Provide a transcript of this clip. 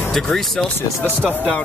Degrees Celsius. This stuff down